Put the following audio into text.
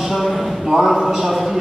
Το άνθος αυτή.